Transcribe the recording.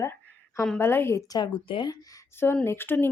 ಹಂಬಲ ಹೆಚ್ಚಾಗುತ್ತೆ. So next.